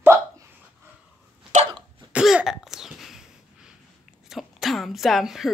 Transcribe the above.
Sometimes I'm